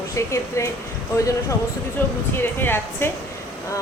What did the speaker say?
সেক্ষেত্রে ওই জন্য সমস্ত কিছু গুছিয়ে রেখে যাচ্ছে।